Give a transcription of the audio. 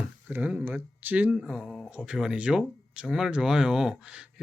그런 멋진 호피반이죠. 정말 좋아요.